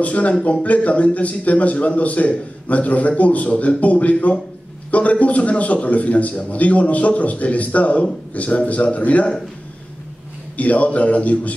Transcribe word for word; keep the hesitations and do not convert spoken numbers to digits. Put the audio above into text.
Distorsionan completamente el sistema, llevándose nuestros recursos del público con recursos que nosotros le financiamos. Digo nosotros, el Estado, que se va a empezar a terminar, y la otra gran discusión.